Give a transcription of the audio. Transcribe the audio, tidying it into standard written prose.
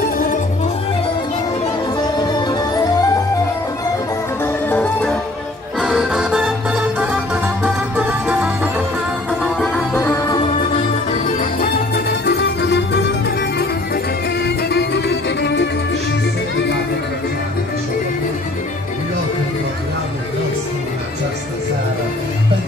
Și sârba de brățară și-a făcut loc în programul nostru în această seară.